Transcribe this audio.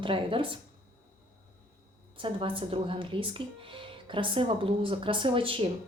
Traders. Це 22 англійський. Красива блуза. Красива чим?